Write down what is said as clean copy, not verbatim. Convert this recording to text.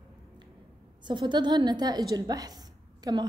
سوف تظهر نتائج البحث كما.